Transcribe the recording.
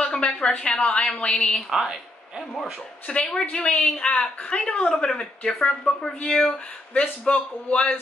Welcome back to our channel. I am Lainey. I am Marshall. Today we're doing kind of a little bit of a different book review. This book was